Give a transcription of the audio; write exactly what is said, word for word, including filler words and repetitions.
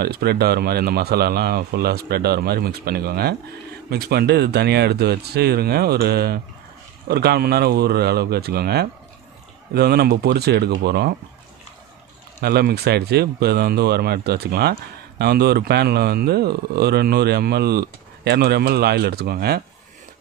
Spread ஆகிற மாதிரி இந்த மசாலாலாம் ஃபுல்லாக ஸ்ப்ரெட் ஆகிற மாதிரி மிக்ஸ் பண்ணிக்கோங்க. மிக்ஸ் பண்ணிட்டு இது தனியாக எடுத்து வச்சு இருங்க. ஒரு ஒரு கால் மணி நேரம் ஊறுற அளவுக்கு வச்சுக்கோங்க. இதை வந்து நம்ம பொரித்து எடுக்க போகிறோம். நல்லா மிக்ஸ் ஆகிடுச்சு. இப்போ இதை வந்து ஓரமாக எடுத்து வச்சுக்கலாம். நான் வந்து ஒரு பேனில் வந்து ஒரு நூறு எம்எல் இரநூறு எம்எல் ஆயில் எடுத்துக்கோங்க.